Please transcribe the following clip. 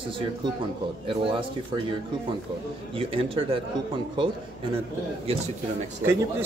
This is your coupon code. It will ask you for your coupon code. You enter that coupon code and it gets you to the next level. Can you please